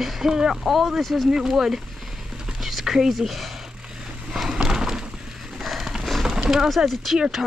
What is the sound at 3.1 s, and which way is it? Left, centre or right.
Speech, centre.